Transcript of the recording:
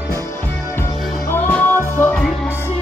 Ootko yksin?